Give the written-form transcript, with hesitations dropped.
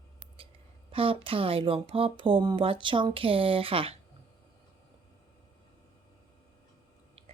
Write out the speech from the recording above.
ภาพถ่ายหลวงพ่อพรหมวัดช่องแคค่ะ